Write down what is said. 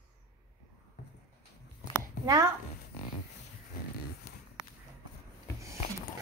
Now.